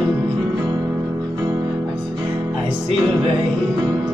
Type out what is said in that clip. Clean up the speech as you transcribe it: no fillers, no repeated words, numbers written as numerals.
I see the veins.